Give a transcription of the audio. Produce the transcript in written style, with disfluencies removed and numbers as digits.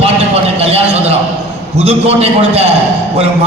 பாட்டுக்கோட்டை கல்யாண சுந்தரம் புதுக்கோட்டை கொடுத்த ஒரு.